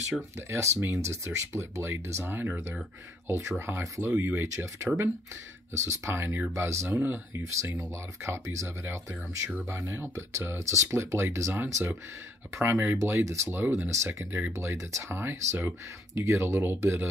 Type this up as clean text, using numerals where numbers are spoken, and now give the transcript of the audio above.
The S means it's their split blade design or their ultra high flow UHF turbine. This was pioneered by Xona. You've seen a lot of copies of it out there, I'm sure, by now, but it's a split blade design. So a primary blade that's low, then a secondary blade that's high. So you get a little bit